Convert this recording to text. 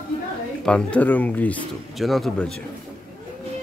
Panterōm glistōw. Gdzie ôna tu bydzie?